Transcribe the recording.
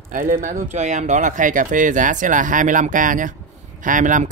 Đấy, lên mã giúp cho em đó là khay cà phê, giá sẽ là 25k nhá. 25k.